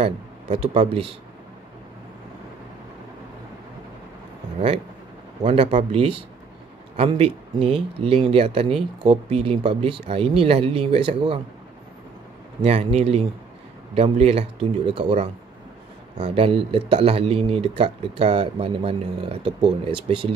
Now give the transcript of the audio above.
Lepas tu publish. Alright. Orang dah publish, ambil ni link di atas ni, copy link publish. Ha, inilah link website korang. Ni link. Dan bolehlah tunjuk dekat orang. Ha, dan letaklah link ni dekat mana-mana ataupun especially.